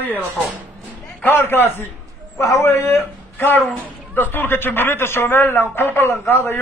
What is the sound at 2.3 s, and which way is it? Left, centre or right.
A man's voice, left.